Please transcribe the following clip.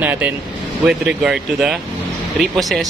Natin with regard to the repossessed.